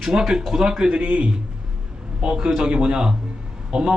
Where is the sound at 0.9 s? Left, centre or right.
Right.